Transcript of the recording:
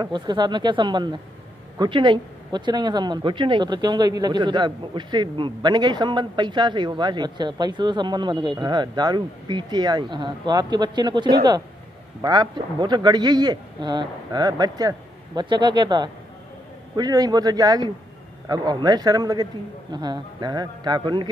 उसके साथ में क्या संबंध है? कुछ नहीं। कुछ नहीं है संबंध? कुछ नहीं। तो फिर क्यों गई थी लकेश्वरी? उससे बन गई संबंध पैसा से, वो बात। अच्छा, पैसे से संबंध बन गए थे। हाँ, दारू पीते आई। हाँ, तो आपके बच्चे ने कुछ नहीं कहा? बाप वो तो गड़िया ही है। हाँ। हाँ, बच्चा। बच्चा क्या कहता? कुछ नहीं, वो तो जाएगी। अब हमें शर्म लगती है। हाँ। हाँ, ठाकुर।